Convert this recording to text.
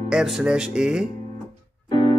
F slash A.